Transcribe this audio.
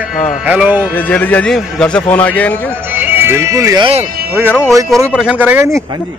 हाँ। हेलो। ये जेठ जी घर से फोन आ गया इनके। बिल्कुल यार, वही कह रहा हूँ, वही करो, परेशान करेगा ही नहीं। हाँ जी।